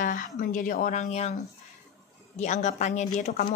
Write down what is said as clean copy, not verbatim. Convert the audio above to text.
Menjadi orang yang dianggapannya dia tuh kamu.